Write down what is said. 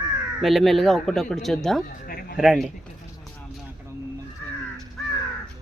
మెల్లమెల్లగా ఒకటొకటి చూద్దాం రండి.